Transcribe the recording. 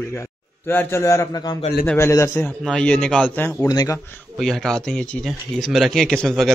तो यार चलो यार अपना काम कर लेते हैं, पहले इधर से अपना ये निकालते हैं उड़ने का और ये हटाते हैं ये चीज़ें, ये इसमें रखी हैं किशमिश वगैरह।